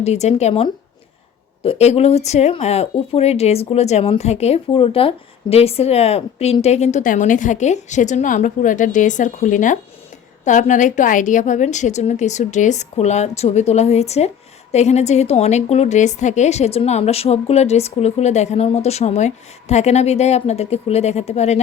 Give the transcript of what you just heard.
Design কেমন। তো এগুলো হচ্ছে উপরের ড্রেসগুলো যেমন থাকে পুরোটা ড্রেসের প্রিন্টটাই কিন্তু তেমনই থাকে, সেজন্য আমরা পুরোটা ড্রেস আর খুলি না। তো আপনারা একটু আইডিয়া পাবেন, সেজন্য কিছু ড্রেস খোলা ছবি তোলা হয়েছে। তো এখানে যেহেতু অনেকগুলো ড্রেস থাকে সেজন্য আমরা সবগুলো ড্রেস খুলে খুলে দেখানোর মতো সময় থাকে না বিধায় আপনাদেরকে খুলে দেখাতে পারি না।